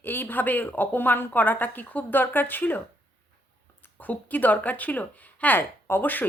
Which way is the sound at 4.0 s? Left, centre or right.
Left.